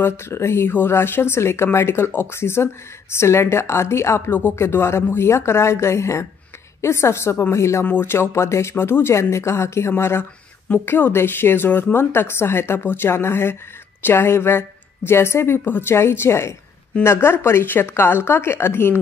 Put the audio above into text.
रही हो, राशन से लेकर medical oxygen cylinder आदि आप लोगों के द्वारा मुहैया कराए गए हैं। इस अवसर पर महिला मोर्चा उपाध्यक्ष मधु जैन ने कहा कि हमारा मुख्य उद्देश्य जरूरतमंद तक सहायता पहुंचाना है, चाहे वह जैसे भी पहुंचाई जाए। नगर परिषद कालका के अधीन।